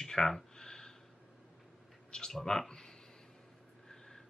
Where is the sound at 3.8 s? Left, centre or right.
Centre.